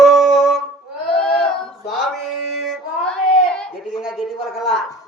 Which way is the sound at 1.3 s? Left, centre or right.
Centre.